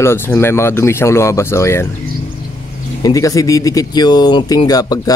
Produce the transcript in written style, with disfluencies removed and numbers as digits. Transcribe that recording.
Lods, may mga dumi siyang lumabas, oh, yan. Hindi kasi didikit yung tingga pagka